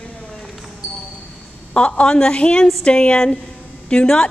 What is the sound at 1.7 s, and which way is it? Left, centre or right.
A woman's voice, left.